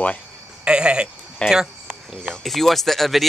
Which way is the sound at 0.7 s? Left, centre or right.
Centre.